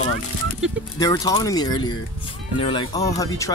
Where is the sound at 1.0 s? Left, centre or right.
Centre.